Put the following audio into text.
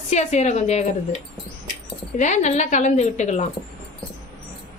சீரகம் சேர்க்கறது. இதை நல்லா கலந்து விட்டுக்கலாம்.